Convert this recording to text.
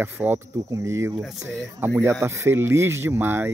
A foto tu comigo. Tá certo, a mulher tá feliz demais.